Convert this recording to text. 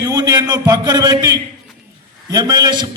యూనియన్ను పక్కన పెట్టి ఎమ్మెల్యే.